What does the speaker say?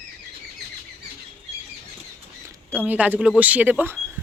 তো আমি গাছগুলো বসিয়ে দেবো।